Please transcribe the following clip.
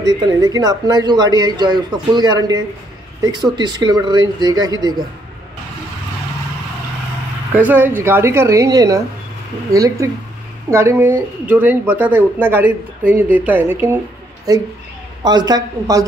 देता नहीं, लेकिन अपना जो गाड़ी है जॉय, उसका फुल गारंटी है, 130 किलोमीटर रेंज देगा ही देगा। कैसा है गाड़ी का रेंज है ना, इलेक्ट्रिक गाड़ी में जो रेंज बताता है उतना गाड़ी रेंज देता है, लेकिन एक 5-10।